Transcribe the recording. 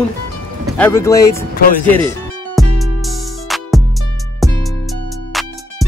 Everglades, let's get it.